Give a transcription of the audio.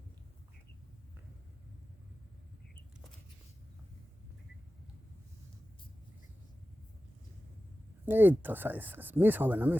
এই তো size, miss হবে না, মিস।